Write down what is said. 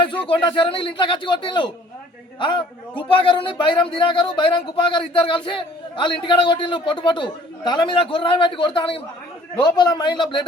కొండ శరణి ఇంట్లో కచ్చి కొట్టిండ్రు. కుపాకరుని బైరం దినాకరు, బైరం కుపాకరు ఇద్దరు కలిసి వాళ్ళ ఇంటికాడ కొట్టిండ్రు. పొట్టు పొట్టు తల మీద గుర్రాయి పెట్టి కొడతాను, లోపల మైండ్లో బ్లడ్.